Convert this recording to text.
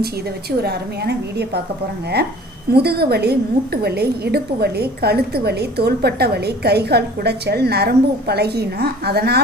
இதை வச்சு ஒரு அருமையான வீடியோ பார்க்க போகிறோங்க. முதுகு வலி, மூட்டு வலி, இடுப்பு வலி, கழுத்து வலி, தோள்பட்டை வலி, கைகால் குடைச்சல், நரம்பு பலகீனம், அதனால்.